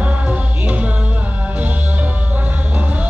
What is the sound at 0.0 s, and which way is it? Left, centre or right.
Music, right.